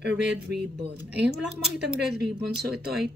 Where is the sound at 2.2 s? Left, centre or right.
Right.